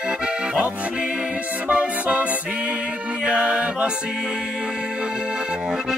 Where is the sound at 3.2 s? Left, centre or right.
Right.